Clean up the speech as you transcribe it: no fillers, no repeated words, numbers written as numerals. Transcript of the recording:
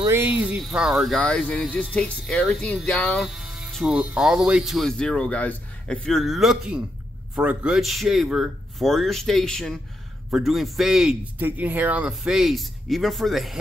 Crazy power, guys, and it just takes everything down to all the way to a zero, guys. If you're looking for a good shaver for your station, for doing fades, taking hair on the face, even for the